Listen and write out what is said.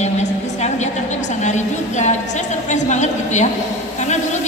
Yang lain seperti sekarang dia ternyata bisa nari juga. Saya surprise banget gitu ya. Karena dulu.